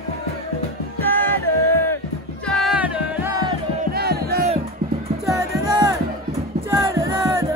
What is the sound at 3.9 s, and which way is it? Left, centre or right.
Crowd, right.